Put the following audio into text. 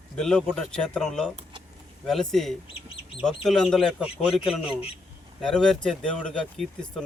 బిల్వకుంట క్షేత్రంలో వెలసి భక్తులందరి యొక్క కోరికలను నెరవేర్చే దేవుడిగా కీర్తిస్తున్న.